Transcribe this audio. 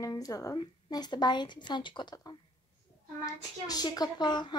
Elimizi alalım. Neyse ben yatayım, sen çık odadan. Hemen çıkıyorum. Işığı kapa.